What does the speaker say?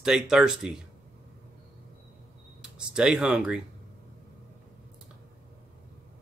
Stay thirsty. Stay hungry.